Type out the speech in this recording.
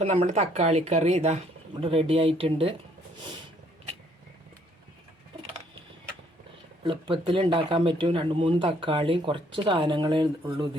അപ്പം നമ്മുടെ തക്കാളിക്കറി ഇതാ ഇവിടെ റെഡി ആയിട്ടുണ്ട്. എളുപ്പത്തിൽ ഉണ്ടാക്കാൻ പറ്റും. 2-3 തക്കാളിയും കുറച്ച് സാധനങ്ങളേ ഉള്ളൂ.